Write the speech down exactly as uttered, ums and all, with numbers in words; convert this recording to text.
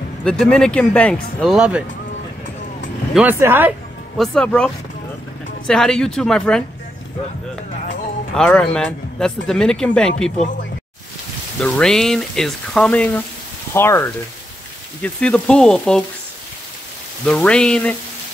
The Dominican banks. I love it. You wanna say hi? What's up, bro? Say hi to YouTube, my friend. All right, man. That's the Dominican bank, people. The rain is coming hard. You can see the pool, folks. The rain.